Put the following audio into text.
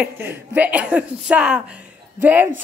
באמצע.